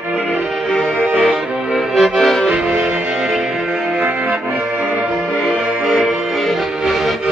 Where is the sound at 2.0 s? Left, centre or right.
Centre.